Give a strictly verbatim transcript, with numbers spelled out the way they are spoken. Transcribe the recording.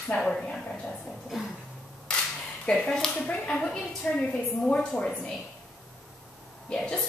It's not working on Francesca today. Good. Francesca, bring, I want you to turn your face more towards me. Yeah, just